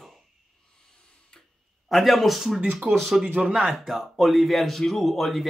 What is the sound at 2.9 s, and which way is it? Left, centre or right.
Speech, right.